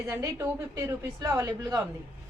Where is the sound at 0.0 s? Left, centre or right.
Right.